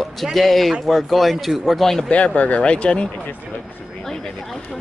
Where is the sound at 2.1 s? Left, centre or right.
Left.